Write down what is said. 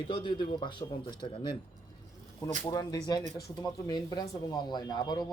এটাও দিয়ে দেবো 550 টাকা। নেন, কোনো পুরান ডিজাইন, এটা শুধুমাত্র মেইন ব্রাঞ্চ এবং অনলাইনে। আবারও।